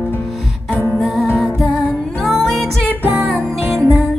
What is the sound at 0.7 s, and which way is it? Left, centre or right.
Music, centre.